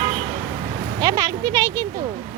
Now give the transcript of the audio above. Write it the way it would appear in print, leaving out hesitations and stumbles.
এ ভাঙতি নাই কিন্তু।